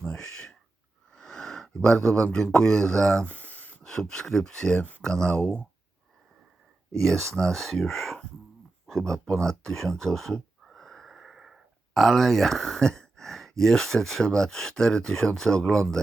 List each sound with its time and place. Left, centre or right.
0.0 s a sound: centre
1.1 s speech: centre
3.2 s a sound: left
3.8 s speech: centre
4.8 s speech: left
5.0 s speech: centre
7.0 s speech: centre
10.6 s wheeze: centre
11.9 s speech: centre